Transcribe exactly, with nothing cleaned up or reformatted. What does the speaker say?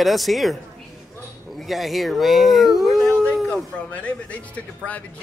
Us here. What we got here, man? Where the hell they come from, man? They, they just took the private jet.